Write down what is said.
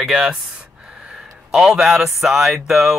I guess. All that aside, though,